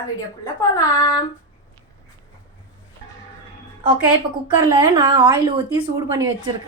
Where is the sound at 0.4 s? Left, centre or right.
Centre.